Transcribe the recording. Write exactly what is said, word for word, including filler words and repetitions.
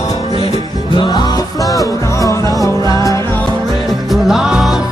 Already. We'll all float on, all right, already. We'll all.